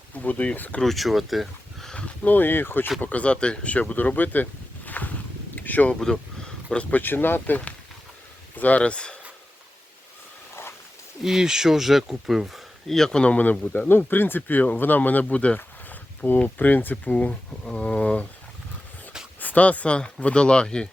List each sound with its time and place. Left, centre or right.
0.1 s speech: left
0.8 s speech: centre
2.2 s speech: left
3.0 s speech: left
4.9 s a sound: left
5.5 s speech: left
11.2 s speech: centre
13.0 s speech: centre
13.2 s speech: left
13.7 s speech: left; by 18.3 s centre
19.4 s speech: left